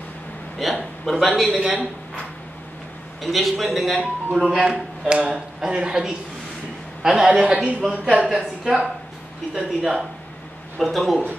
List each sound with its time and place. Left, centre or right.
0.6 s a man's voice: centre
1.6 s speech: centre
3.2 s a man's voice: centre
4.4 s speech: centre
5.0 s a man's voice: right
8.0 s speech: right
10.8 s a man's voice: centre